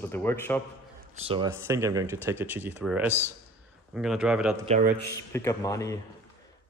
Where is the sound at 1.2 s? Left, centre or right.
Right; by 4.6 s centre.